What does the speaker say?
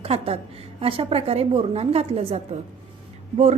खातात. अशा प्रकारे बोरनान घातलं जातं.